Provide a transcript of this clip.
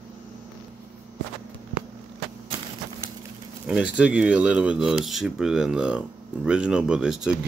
And they still give you a little bit though. It's cheaper than the original, but they still give.